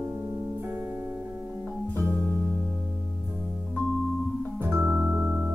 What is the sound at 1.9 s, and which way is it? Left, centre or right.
Music, left.